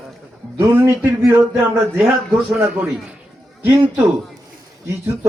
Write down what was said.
দুর্নীতির বিরুদ্ধে আমরা জেহাদ ঘোষণা করি, কিন্তু কিছু তো।